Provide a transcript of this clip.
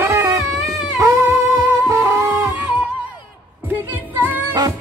Picket signs.